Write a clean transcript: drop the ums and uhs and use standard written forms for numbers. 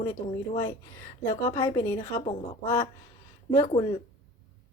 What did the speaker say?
ในตรงนี้ด้วย แล้วก็ไพ่ใบนี้นะคะบ่งบอกว่า เมื่อคุณ